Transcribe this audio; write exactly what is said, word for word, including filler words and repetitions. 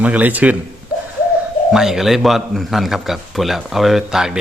มันก็เลยชื้น ไม้ก็เลยบ่นั่นครับกับพูดแล้วเอาไปตากแดด